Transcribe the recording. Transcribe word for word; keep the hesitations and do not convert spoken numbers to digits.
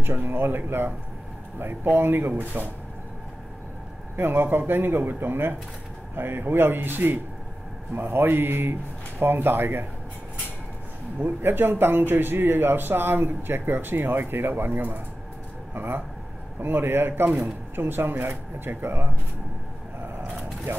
盡我力量嚟幫呢個活動，因為我覺得呢個活動呢係好有意思，同埋可以擴大嘅。每一張凳最少要有三隻腳先可以企得穩㗎嘛，係嘛？咁我哋咧金融中心有一一隻腳啦，誒遊。